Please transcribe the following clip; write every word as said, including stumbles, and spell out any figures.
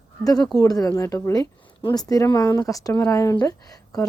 ഇതൊക്കെ കൂടുതലാണ് കേട്ടോ. പുള്ളി നമ്മൾ സ്ഥിരം വാങ്ങുന്ന കസ്റ്റമർ ആയതുകൊണ്ട്. കുറച്ച്.